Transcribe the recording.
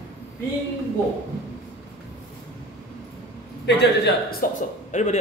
Bingo. Hey, jap, jap, jap. Stop, stop. Everybody.